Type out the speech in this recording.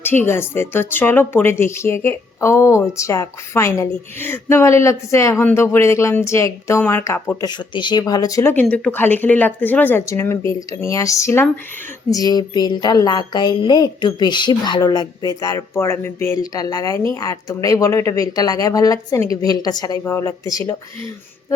ঠিক আছে, তো চলো পরে দেখি আগে। ও যাক, ফাইনালি তো ভালোই লাগতেছে। এখন তো পরে দেখলাম যে একদম আর কাপড়টা সত্যি সেই ভালো ছিল, কিন্তু একটু খালি খালি লাগতেছিল, যার জন্য আমি বেলটা নিয়ে আসছিলাম যে বেলটা লাগাইলে একটু বেশি ভালো লাগবে। তারপর আমি বেলটা লাগাইনি। আর তোমরাই বলো, এটা বেলটা লাগায় ভালো লাগছে নাকি বেলটা ছাড়াই ভালো লাগতেছিল? তো।